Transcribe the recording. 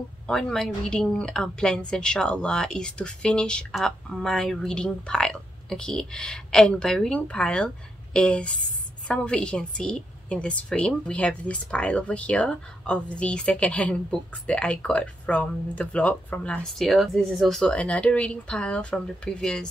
On my reading plans, inshallah, is to finish up my reading pile. Okay, and by reading pile is some of it you can see in this frame. We have this pile over here of the second-hand books that I got from the vlog from last year. This is also another reading pile from the previous.